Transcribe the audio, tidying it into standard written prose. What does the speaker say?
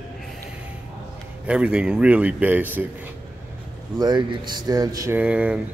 Everything really basic. Leg extension.